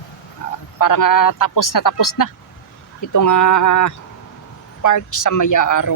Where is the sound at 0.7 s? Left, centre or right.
Left.